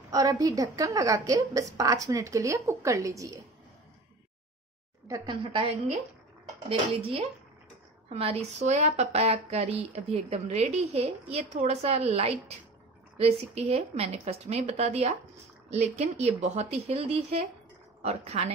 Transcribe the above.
और अभी ढक्कन लगा के बस 5 मिनट के लिए कुक कर लीजिए। ढक्कन हटाएंगे, देख लीजिए हमारी सोया पपाया करी अभी एकदम रेडी है। ये थोड़ा सा लाइट रेसिपी है, मैंने फर्स्ट में ही बता दिया, लेकिन ये बहुत ही हेल्दी है और खाने।